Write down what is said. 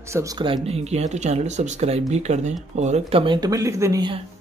Subscribe नहीं किए हैं तो चैनल सब्सक्राइब भी कर दें और कमेंट में लिख देनी है।